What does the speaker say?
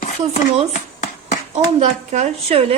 Sosumuz 10 dakika şöyle.